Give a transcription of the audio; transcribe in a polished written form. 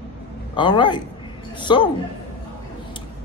All right, so.